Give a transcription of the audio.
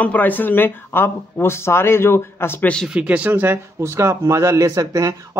कम prices में आप वो सारे जो स्पेसिफिकेशंस है उसका आप मज़ा ले सकते हैं।